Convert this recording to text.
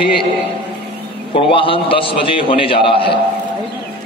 पूर्वाह्न 10 बजे होने जा रहा है।